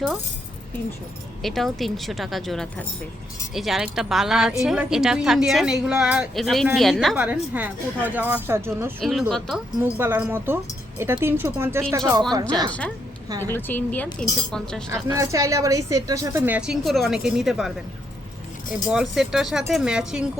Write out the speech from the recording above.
300। এটাও 300 টাকা জোড়া থাকবে। এই যে আরেকটা বালা আছে, এটা থাকছে। ইন্ডিয়ান, এগুলো এগুলো ইন্ডিয়ান না? পারেন, হ্যাঁ, কোথাও যাওয়া আসার জন্য। এগুলো কত? মুখ বালার মতো। এটা 350 টাকা অফার। হ্যাঁ, এগুলো হচ্ছে ইন্ডিয়ান, 350 টাকা। আপনারা চাইলে আবার এই সেটটার সাথে ম্যাচিং করে অনেকে নিতে পারবেন। এই বল সেটটার সাথে ম্যাচিং।